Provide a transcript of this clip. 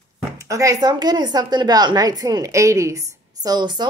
Okay, so I'm getting something about 1980s. So